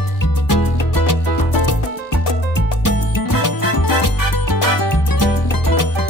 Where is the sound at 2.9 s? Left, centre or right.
Left.